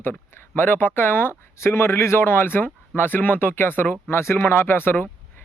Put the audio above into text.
మరో పక్క ఏమో సినిమా రిలీజ్ అవ్వడం ఆలస్యం, నా సినిమాని తొక్కేస్తారు, నా సినిమాని ఆపేస్తారు.